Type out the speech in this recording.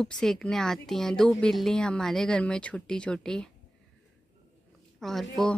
धूप सेकने आती हैं। दो बिल्ली हमारे घर में छोटी छोटी, और वो।